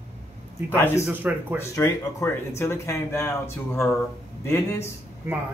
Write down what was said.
You thought she was just straight Aquarius. Straight Aquarius. Until it came down to her business. Mind.